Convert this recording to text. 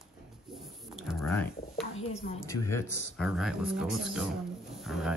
All right. Oh, here's mine. Two hits. All right, let's go, let's go. All right.